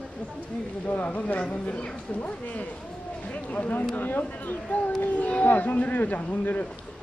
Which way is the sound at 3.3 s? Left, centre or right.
Left.